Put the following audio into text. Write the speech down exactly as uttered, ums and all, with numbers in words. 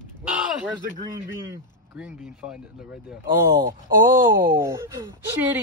Where's the green bean? Green bean, find it. Look right there. Oh, oh, shitty.